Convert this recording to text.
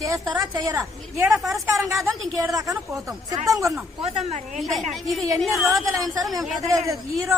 చేస్తారా చేయరా? ఏడ పరిష్కారం కాదంటే ఇంకేడ దాకా పోతాం, సిద్ధంగా ఉన్నాం. పోతాం మరి. ఇది ఎన్ని రోజులైనా సరే మేము కదిలేదు. ఈ రోజు.